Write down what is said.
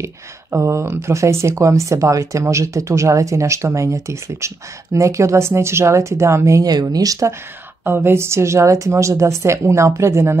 Profesije kojom se bavite, možete tu želeti nešto menjati i slično. Neki od vas neće želeti da menjaju ništa, već će želeti možda da se unaprede na